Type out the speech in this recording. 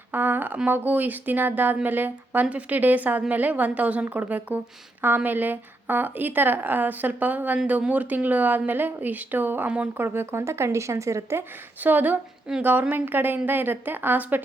ಮಗು ಇಷ್ಟು ದಿನದ್ದಾದಮೇಲೆ 150 ಡೇಸ್ ಆದಮೇಲೆ 1000 ಕೊಡಬೇಕು. ಆಮೇಲೆ ಈ ಥರ ಸ್ವಲ್ಪ ಒಂದು 3 ತಿಂಗಳು ಆದಮೇಲೆ ಇಷ್ಟು ಅಮೌಂಟ್ ಕೊಡಬೇಕು ಅಂತ ಕಂಡೀಷನ್ಸ್ ಇರುತ್ತೆ. ಸೊ ಅದು ಗೌರ್ಮೆಂಟ್ ಕಡೆಯಿಂದ ಇರುತ್ತೆ. ಹಾಸ್ಪಿಟ್ಲ್.